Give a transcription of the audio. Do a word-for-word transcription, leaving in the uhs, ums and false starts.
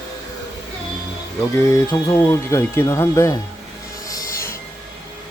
음, 여기 청소기가 있기는 한데.